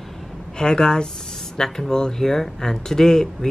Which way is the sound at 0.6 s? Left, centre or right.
Centre.